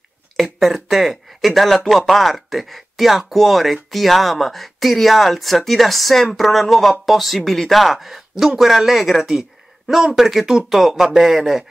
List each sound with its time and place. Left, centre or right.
0.4 s speech: centre